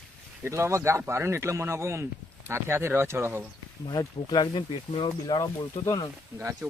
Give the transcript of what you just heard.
એટલે હવે ગાર પાડ્યો ને એટલે મને હવે આમ હાથે હાથે રસ ચડો હવે. મને જ ભૂખ લાગી હતી ને પેટમાં એવો બિલાડો બોલતો હતો ને. ગાચો.